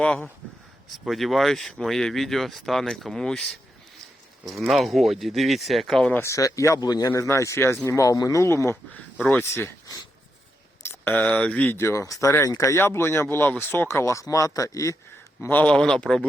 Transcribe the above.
Увагу. Сподіваюсь, моє відео стане комусь в нагоді. Дивіться, яка у нас ще яблуня. Я не знаю, чи я знімав в минулому році відео. Старенька яблуня була, висока, лахмата, і мала вона проблему.